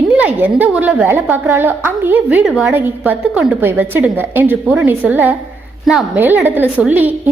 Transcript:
வெண்ணிலா எந்த ஊர்ல வேலை பார்க்கறாளோ அங்கேயே வீடு வாடகைக்கு பார்த்து கொண்டு போய் வச்சிடுங்க என்று பூரணி சொல்ல, நான் மேலிடத்துல சொல்லி.